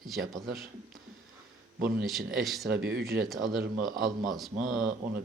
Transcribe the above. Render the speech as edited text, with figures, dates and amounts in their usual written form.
yapılır. Bunun için ekstra bir ücret alır mı almaz mı onu